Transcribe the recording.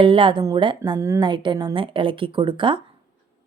എല്ലാതും കൂടെ നന്നായിട്ട് തന്നെ ഒന്ന് ഇളക്കി കൊടുക്കുക.